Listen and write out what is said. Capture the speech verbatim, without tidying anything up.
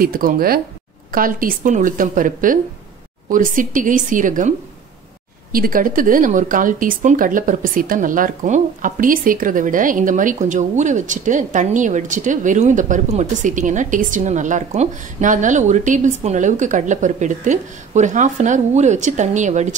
சேர்த்துக்கோங்க. கால் டீஸ்பூன் உளுத்தம் பருப்பு, ஒரு சிட்டிகை சீரகம். இதுக்கு அடுத்தது நம்ம ஒரு கால் டீஸ்பூன் கடலைப்பருப்பு சேர்த்தா நல்லாயிருக்கும். அப்படியே சேர்க்கறத விட இந்த மாதிரி கொஞ்சம் ஊற வச்சுட்டு தண்ணியை வடிச்சிட்டு வெறும் இந்த பருப்பு மட்டும் சேர்த்திங்கன்னா டேஸ்ட் இன்னும் நல்லாயிருக்கும். நான் அதனால ஒரு டேபிள் ஸ்பூன் அளவுக்கு கடலைப்பருப்பு எடுத்து ஒரு half an hour ஊற வச்சு தண்ணியை வடிச்சு.